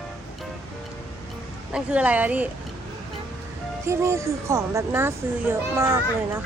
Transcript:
มันคืออะไรอะดิ ที่นี่คือของแบบน่าซื้อเยอะมากเลยนะ